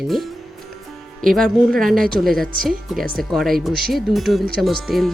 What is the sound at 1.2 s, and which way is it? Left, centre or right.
A woman's voice, centre.